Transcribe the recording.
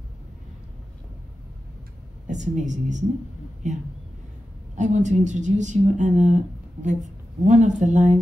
That's amazing, isn't it? Yeah. I want to introduce you, Anna, with one of the lines.